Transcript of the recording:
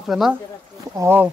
ना?